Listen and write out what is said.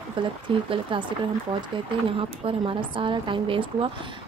गलत थी, गलत रास्ते पर हम पहुंच गए थे। यहाँ पर हमारा सारा टाइम वेस्ट हुआ।